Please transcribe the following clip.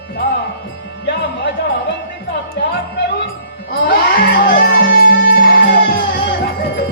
जा, या माझ्या अवंतीचा त्याग करून.